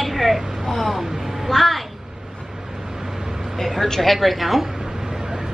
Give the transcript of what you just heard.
Hurt. Oh, man. Why? It hurts your head right now?